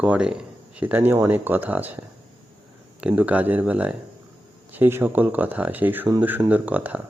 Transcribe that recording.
করে সেটা নিয়ে অনেক কথা আছে, কিন্তু কাজের বেলায় সেই সকল কথা, সেই সুন্দর সুন্দর কথা।